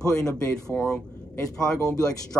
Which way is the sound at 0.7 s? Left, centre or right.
Centre.